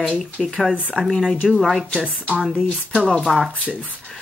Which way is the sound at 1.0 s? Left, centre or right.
Left.